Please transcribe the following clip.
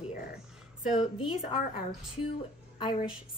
So these are our two Irish